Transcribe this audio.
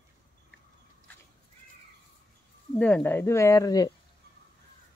ഇത് കണ്ടോ, ഇത് വേറൊരു.